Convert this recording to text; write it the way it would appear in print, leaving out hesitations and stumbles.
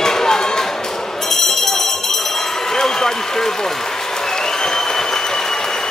Well done, Chevron.